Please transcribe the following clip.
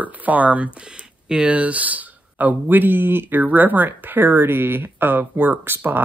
Farm is a witty, irreverent parody of works by